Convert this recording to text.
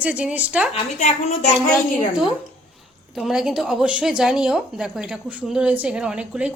জিনিসটা আমি তো এখনো দেখাইনি। তোমরা কিন্তু অবশ্যই জানিও। দেখো এটা খুব সুন্দর হয়েছে, এখানে অনেকগুলোই।